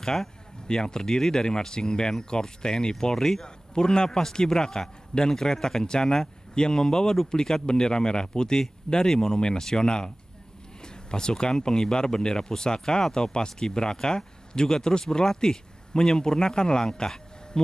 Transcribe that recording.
Yang terdiri dari Marching Band Korps TNI Polri, Purna Paskibraka, dan Kereta Kencana yang membawa duplikat bendera merah putih dari Monumen Nasional. Pasukan pengibar bendera pusaka atau Paskibraka juga terus berlatih menyempurnakan langkah.